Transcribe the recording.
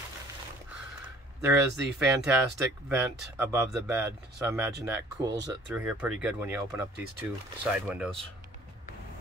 There is the fantastic vent above the bed, so I imagine that cools it through here pretty good when you open up these two side windows.